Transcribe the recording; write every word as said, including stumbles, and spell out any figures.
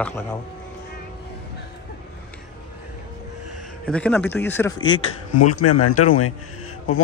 लगा हुआ। ये देखें ना, अभी तो ये सिर्फ एक मुल्क में हम एंटर हुए हैं और।